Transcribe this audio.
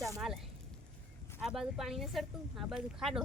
હાલે. આ બાજુ પાણી ન સડતું, આ બાજુ ખાડો.